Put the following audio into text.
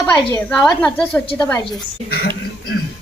पाहिजे. गावात मात्र स्वच्छता पाहिजे.